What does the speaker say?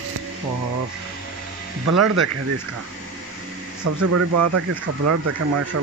और ब्लड देखें जी इसका, सबसे बड़ी बात है कि इसका ब्लड देखें माशाअल्लाह।